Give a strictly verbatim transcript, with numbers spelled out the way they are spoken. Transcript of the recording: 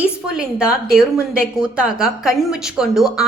Peaceful ಇಂದ ದೇವ್ರ ಮುಂದೆ ಕೂತಾಗ ಕಣ್ ಮುಚ್ಕೊಂಡು.